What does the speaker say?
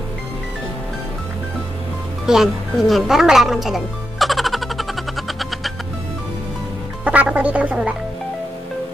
Ayan, ganyan. Parang wala naman siya doon. Papatong ko dito lang sa baba.